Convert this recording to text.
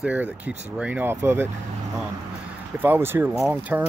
there that keeps the rain off of it. If I was here long term,